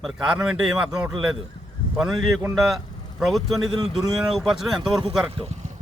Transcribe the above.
మరి కారణం ఏంటో ఏమీ అర్థం అవటం లేదు. పనులు చేయకుండా ప్రభుత్వ నిధులను దుర్వినియోగపరచడం ఎంతవరకు కరెక్ట్?